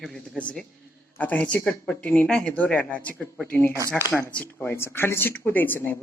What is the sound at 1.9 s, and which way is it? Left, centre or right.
Speech, centre.